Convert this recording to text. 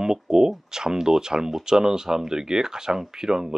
먹고 잠도 잘 못 자는 사람들에게 가장 필요한.